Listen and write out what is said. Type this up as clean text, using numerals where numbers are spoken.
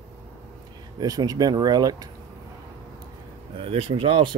This one's been relict. This one's also